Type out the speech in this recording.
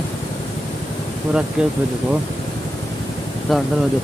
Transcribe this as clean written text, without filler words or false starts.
पूरा केव है देखो, इसका अंदर में देखो।